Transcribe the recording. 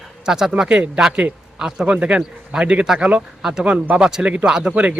চাচা তোমাকে ডাকে। আর তখন দেখেন ভাইদিকে তাকালো, আর তখন বাবা ছেলেকে একটু আদর করে।